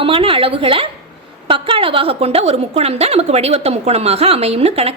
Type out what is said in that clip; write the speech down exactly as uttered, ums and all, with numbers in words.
சமமான அளவுகளை பக்க அளவாக கொண்ட ஒரு முக்கோணம் தான் நமக்கு வடிவொத்த முக்கோணமாக அமையும்னு கணக்கு.